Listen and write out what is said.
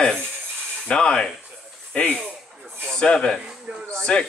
10, 9, 8, 7, 6.